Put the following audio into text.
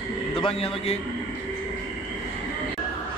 എന്ത് ഭംഗിയാ നോക്കി.